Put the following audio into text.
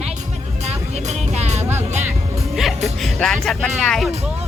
ร้านฉันมันง่าย